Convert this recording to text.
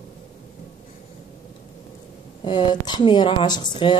التحميره عاشق صغير.